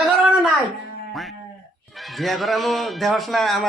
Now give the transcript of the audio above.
করো না নাই? বিয়া করামু দেহস না আমার।